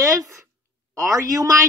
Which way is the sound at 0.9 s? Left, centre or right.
Right.